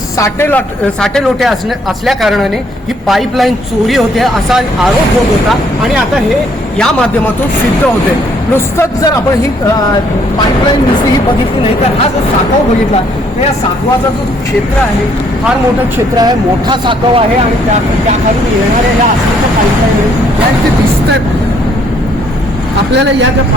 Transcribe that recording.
साटे लोटे असल्या कारणाने ही पाईपलाईन चोरी होते असा आरोप होत होता आणि आता हे या माध्यमातून सिद्ध होते. नुसतंच जर आपण ही पाईपलाईन नुसती ही बघितली नाही, तर हा जो साकव बघितला तर या साकवाचा जो क्षेत्र आहे, फार मोठं क्षेत्र आहे, मोठा साकव आहे आणि त्याखालून येणाऱ्या या असंख्य पाईपलाईन आहेत, या इथे दिसतात आपल्याला. या ज्या.